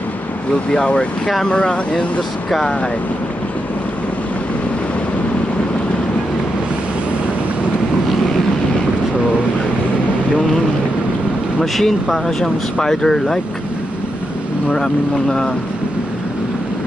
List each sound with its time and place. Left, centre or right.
0.7 s speech: left
11.6 s speech: centre
14.7 s speech: centre